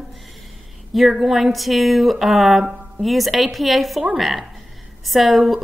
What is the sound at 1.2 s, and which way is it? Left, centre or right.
A woman's voice, centre.